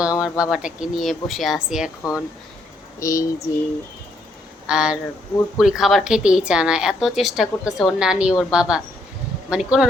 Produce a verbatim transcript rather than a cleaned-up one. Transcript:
আমার বাবাটাকে নিয়ে বসে আছি এখন। এই যে, আর উরপুরি খাবার খেতেই চায় না, এত চেষ্টা করতেছে ওর নানি ওর বাবা, মানে কোনো।